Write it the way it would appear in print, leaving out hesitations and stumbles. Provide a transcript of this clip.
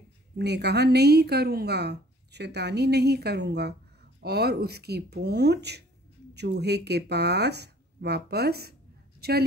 ने कहा, नहीं करूँगा, शैतानी नहीं करूँगा, और उसकी पूंछ चूहे के पास वापस चली।